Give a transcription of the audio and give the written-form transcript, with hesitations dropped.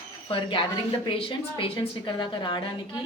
For gathering the patients ఇక్కడ దాకా రావడానికి.